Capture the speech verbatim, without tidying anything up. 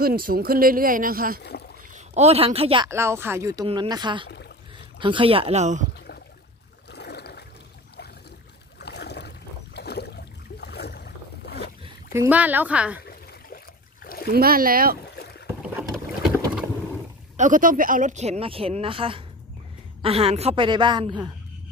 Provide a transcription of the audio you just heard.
ขึ้นสูงขึ้นเรื่อยๆนะคะ โอ้ถังขยะเราค่ะอยู่ตรงนั้นนะคะ ถังขยะเรา ถึงบ้านแล้วค่ะ ถึงบ้านแล้ว เราก็ต้องไปเอารถเข็นมาเข็นนะคะ อาหารเข้าไปในบ้านค่ะ